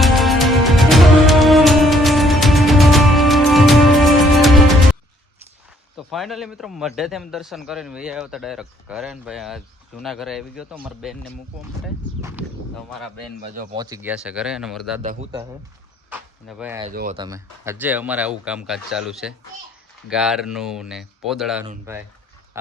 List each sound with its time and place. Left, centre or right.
0.0 s music: centre
6.0 s a man's voice: centre
12.9 s a man's voice: centre
15.0 s a man's voice: centre
16.9 s speech: right
17.2 s a man's voice: centre